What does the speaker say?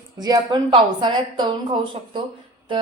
जी आपण पावसाळ्यात तळून खाऊ शकतो. तर.